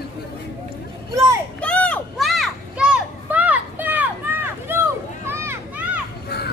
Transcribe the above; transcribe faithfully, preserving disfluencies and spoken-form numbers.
Mulai. Go. One, go. Empat, empat, tujuh, empat.